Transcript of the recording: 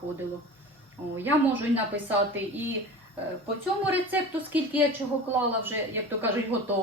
Виходило. О, я можу й написати і по цьому рецепту, скільки я чого клала вже, як то кажуть, готово.